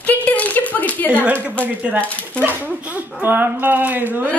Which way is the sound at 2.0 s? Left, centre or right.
Left.